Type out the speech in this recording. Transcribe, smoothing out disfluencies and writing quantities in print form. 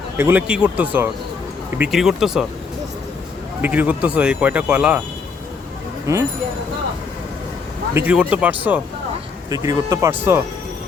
এগুলো কি করতেছ? বিক্রি করতেছ? বিক্রি করতেছ এই কয়টা কলা? বিক্রি করতে পারছো? বিক্রি করতে পারছো?